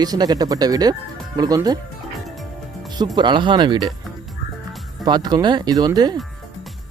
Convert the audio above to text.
ரீசெண்டாக கட்டப்பட்ட வீடு. உங்களுக்கு வந்து சூப்பர் அழகான வீடு, பார்த்துக்கோங்க. இது வந்து.